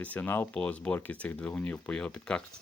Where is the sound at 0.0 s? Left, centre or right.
Left.